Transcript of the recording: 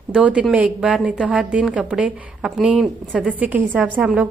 2 दिन में एक बार, नहीं तो हर दिन कपड़े अपनी सदस्य के हिसाब से हम लोग।